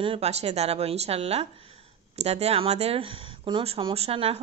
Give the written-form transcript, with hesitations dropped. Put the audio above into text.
পাশে দাঁড়াবো ইনশাল্লাহ, যাতে আমাদের কোনো সমস্যা না হয়।